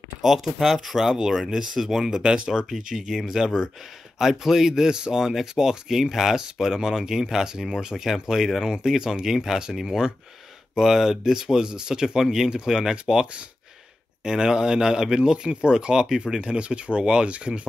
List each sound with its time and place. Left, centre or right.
0.2 s speech: centre
14.2 s speech: centre